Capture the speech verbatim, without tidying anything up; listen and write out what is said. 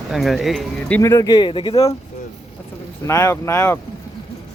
Team leader কে দেখি তো? নায়ক, নায়ক।